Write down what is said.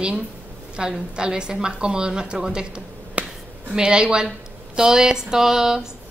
Tal vez es más cómodo en nuestro contexto. Me da igual. Todes, todos.